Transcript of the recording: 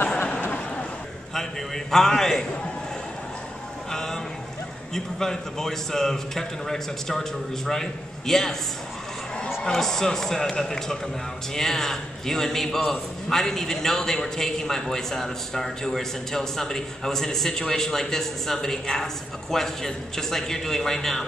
Hi, Pee-wee. Hi. You provided the voice of Captain Rex at Star Tours, right? Yes. I was so sad that they took him out. Yeah, you and me both. I didn't even know they were taking my voice out of Star Tours until I was in a situation like this and somebody asked a question, just like you're doing right now.